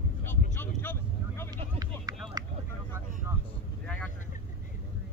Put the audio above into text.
Yeah, I got you.